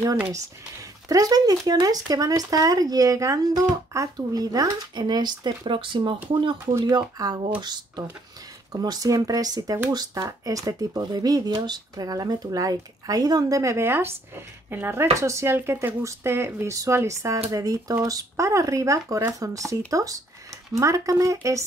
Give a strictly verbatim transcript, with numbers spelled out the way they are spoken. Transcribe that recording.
Tres bendiciones que van a estar llegando a tu vida en este próximo junio, julio, agosto. Como siempre, si te gusta este tipo de vídeos, regálame tu like. Ahí donde me veas, en la red social que te guste visualizar, deditos para arriba, corazoncitos, márcame ese.